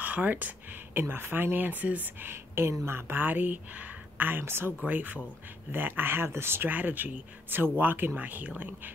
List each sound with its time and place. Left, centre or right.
0.0 s speech: right
2.3 s speech: right
4.8 s speech: right
6.7 s speech: right